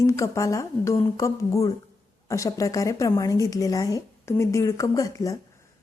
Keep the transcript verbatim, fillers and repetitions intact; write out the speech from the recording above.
तीन कपाला दोन कप गूळ अशा प्रकारे प्रमाण घेतलेलं आहे. तुम्ही दीड कप घातला.